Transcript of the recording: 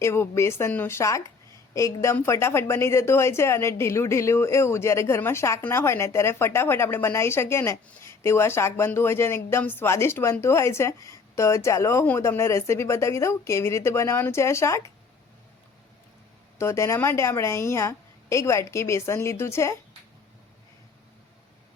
એવું બેસનનું શાક એકદમ ફટાફટ બની જતું હોય છે અને ઢીલું ઢીલું એવું, જ્યારે ઘરમાં શાક ના હોય ને ત્યારે ફટાફટ આપણે બનાવી શકીએ ને તેવું આ શાક બનતું હોય છે અને એકદમ સ્વાદિષ્ટ બનતું હોય છે. તો ચાલો, હું તમને રેસીપી બતાવી દઉં કેવી રીતે બનાવવાનું છે આ શાક. તો તેના માટે આપણે અહીંયા એક વાટકી બેસન લીધું છે.